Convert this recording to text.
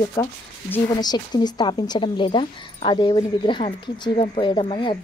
యొక్క జీవన శక్తిని స్థాపించడం లేదా ఆ దేవుని విగ్రహానికి జీవం పోయడం అని అర్థం.